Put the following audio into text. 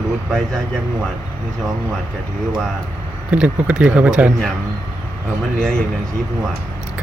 หลุดไปซะจักงวดหรือสองงวดก็ถือว่า เป็นเรื่องปกติครับอาจารย์ บ่เป็นหยังมันเหลืออีกตั้ง10 งวด